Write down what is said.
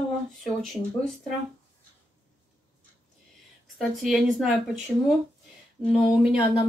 Все очень быстро. Кстати, я не знаю почему, но у меня на